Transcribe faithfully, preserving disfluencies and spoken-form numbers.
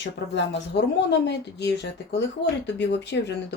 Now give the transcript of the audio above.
Що проблема з гормонами, тоді вже ти коли хворий, тобі взагалі вже не до.